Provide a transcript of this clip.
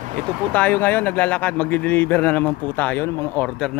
Ito po tayo ngayon, naglalakad, magde-deliver na naman po tayo ng mga order.